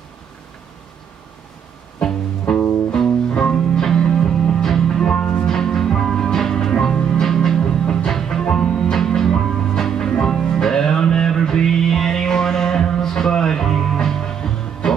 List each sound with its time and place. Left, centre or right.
2.0 s music: centre
3.7 s music: centre
5.5 s music: centre